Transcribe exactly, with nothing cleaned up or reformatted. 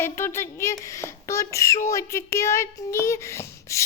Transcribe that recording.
Тут одні, тут що, тільки одні.